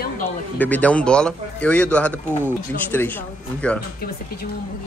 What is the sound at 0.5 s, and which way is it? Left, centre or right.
A man's voice, centre.